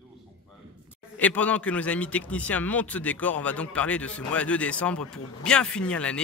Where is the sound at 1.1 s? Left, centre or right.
Centre.